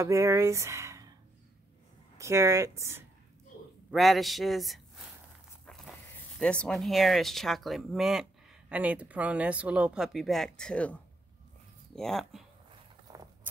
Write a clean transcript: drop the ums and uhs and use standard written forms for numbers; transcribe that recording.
Strawberries, carrots, radishes. This one here is chocolate mint. I need to prune this little puppy back too. Yep.